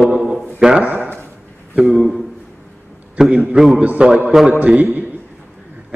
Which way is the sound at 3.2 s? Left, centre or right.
Centre.